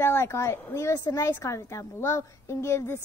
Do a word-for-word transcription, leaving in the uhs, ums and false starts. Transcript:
Bell icon, leave us a nice comment down below, and give this